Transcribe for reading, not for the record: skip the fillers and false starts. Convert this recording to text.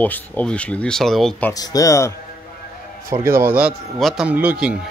Obviously, these are the old parts there. Forget about that. What I'm looking.